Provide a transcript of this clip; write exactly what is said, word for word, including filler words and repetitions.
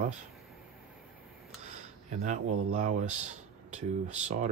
Off, and that will allow us to solder.